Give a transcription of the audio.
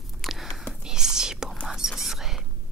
Ici, pour moi, ce serait.